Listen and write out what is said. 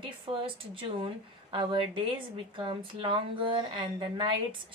21st June, our days becomes longer and the nights